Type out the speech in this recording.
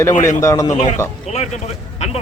ലേലവിളി എന്താണെന്ന് നോക്കാം. 950.